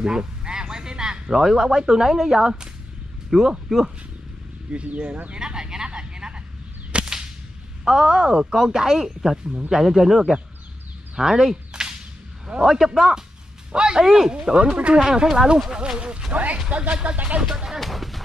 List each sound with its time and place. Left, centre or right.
0.0 s speech: centre
4.7 s speech: right
5.3 s speech: right
5.9 s vehicle: right
6.9 s whip: right
7.8 s speech: centre
11.7 s a sound: centre
12.6 s speech: centre
13.7 s speech: right
15.0 s speech: centre
17.7 s a sound: centre